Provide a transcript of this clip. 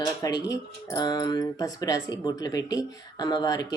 కడిగి పసుపు రాసి బొట్లు పెట్టి అమ్మవారికి.